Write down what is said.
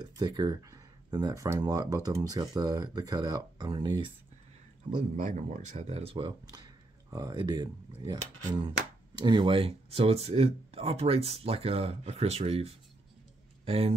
Thicker than that frame lock. Both of them's got the cutout underneath. I believe MagnumWorks had that as well. It did, yeah. And anyway, so it operates like a Chris Reeve, and